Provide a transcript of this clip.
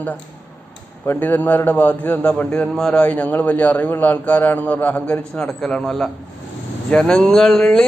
എന്താ പണ്ഡിതന്മാരുടെ ബാധ്യത? എന്താ? പണ്ഡിതന്മാരായി ഞങ്ങൾ വലിയ അറിവുള്ള ആൾക്കാരാണെന്ന് പറഞ്ഞാൽ അഹങ്കരിച്ച് നടക്കലാണോ? അല്ല, ജനങ്ങളിൽ.